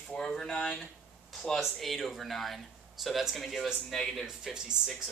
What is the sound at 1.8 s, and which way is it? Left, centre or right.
Speech, centre.